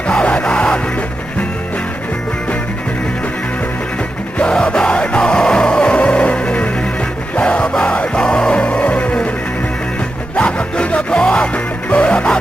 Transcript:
Knock 'em to the floor, put 'em.